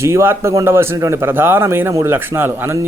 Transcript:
జీవాత్మకు ఉండవలసినటువంటి ప్రధానమైన మూడు లక్షణాలు.